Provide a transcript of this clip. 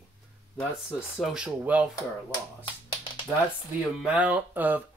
That's the social welfare loss. That's the amount of